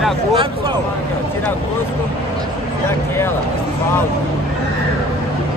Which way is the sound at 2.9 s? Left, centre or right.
Centre.